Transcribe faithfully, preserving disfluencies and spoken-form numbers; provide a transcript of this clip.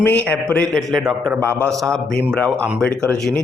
April એટલે doctor Baba Saheb Bhimrao આંબેડકરજીની.